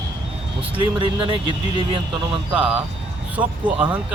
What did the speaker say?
ಮುಸ್ಲಿಮರಿಂದನೇ ಗೆದ್ದಿದ್ದೀವಿ ಅಂತನ್ನುವಂಥ ಸೊಕ್ಕು ಅಹಂಕಾರ.